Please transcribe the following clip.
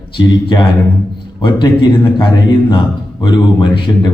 ചിരിക്കാനും ഒറ്റയ്ക്കിരുന്ന് കരയുന്ന ഒരു മനുഷ്യന്റെ.